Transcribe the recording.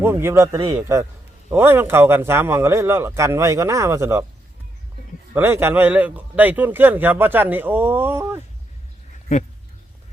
ผมหยิบลอตเตอรี่ก็โอ้ยมันเข้ากันสามหม่องก็เลยแล้วกันไว้ก็น่าว่าสนดอก ก็เลยกันไว้เลยได้ทุนเคลื่อนครับว่าชั้นนี้โอ้ย